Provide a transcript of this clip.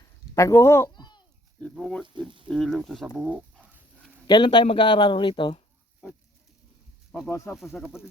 Taguho. Ibungo, iluto sa buho. Kailan tayo mag-aararo rito? Pabasa pa sa kapatid.